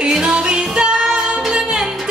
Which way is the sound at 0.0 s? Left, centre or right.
Centre.